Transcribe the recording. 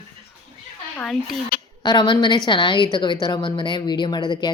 Aunty. ಅವ್ರ ಅಮ್ಮನ ಮನೆ ಚೆನ್ನಾಗಿತ್ತು. ಕವಿತಾ ಅವ್ರ ಅಮ್ಮನ ಮನೆ ವೀಡಿಯೋ ಮಾಡೋದಕ್ಕೆ.